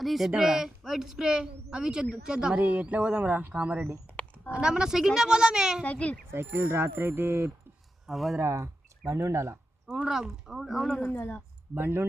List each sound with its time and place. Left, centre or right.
0.0 s a woman's voice: centre
5.8 s a child's voice: centre
6.3 s speech: right
8.0 s speech: centre
8.4 s speech: right
9.8 s speech: centre
11.1 s speech: left
11.7 s speech: right